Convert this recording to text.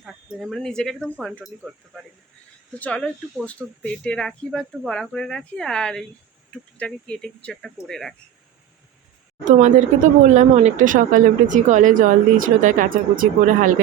থাকতে পারি না, মানে নিজেকে একদম কন্ট্রোলই করতে পারি না। তো চলো একটু পোস্ত বেটে রাখি বা একটু বড়া করে রাখি, আর এই টুকটাকে কেটে কিছু একটা করে রাখি। তোমাদেরকে তো বললাম অনেকটা সকালে উঠেছি, কলে জল দিয়েছিল তাই কাচাকুচি করে হালকা।